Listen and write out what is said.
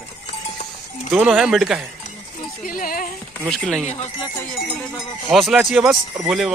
दोनों है, मिड का है। मुश्किल है। मुश्किल नहीं है, हौसला चाहिए बस और भोले।